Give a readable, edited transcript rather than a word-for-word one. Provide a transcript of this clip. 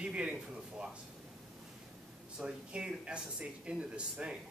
Deviating from the philosophy. So you can't even SSH into this thing.